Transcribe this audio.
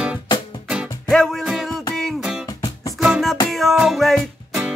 Every little thing is gonna be alright.